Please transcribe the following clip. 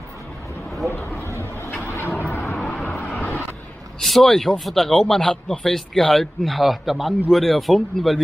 So, ich hoffe, der Roman hat noch festgehalten, der Mann wurde erfunden, weil